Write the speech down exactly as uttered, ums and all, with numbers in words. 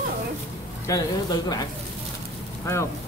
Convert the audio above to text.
Cái này cái thứ tư các bạn. Thấy không?